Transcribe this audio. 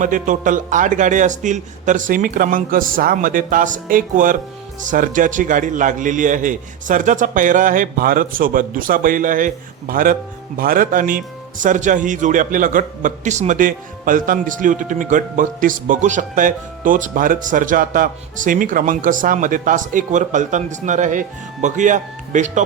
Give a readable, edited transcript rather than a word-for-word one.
मध्ये टोटल 8 गाड्या असतील. तर सेमी क्रमांक 6मध्ये तास 1वर सर्जाची गाडी लागलेली आहे. सर्जाचा पैरा आहे भारत सोबत, दुसरा बैल आहे भारत. भारत आणि सर्जा ही जोडी आपल्याला गट 32मध्ये पलताना दिसली होती. तुम्ही गट 32 बघू शकताय. तोच भारत सर्जा आता सेमी क्रमांक 6मध्ये तास 1वर पलताना दिसणार आहे. बघूया बेस्ट ऑफ.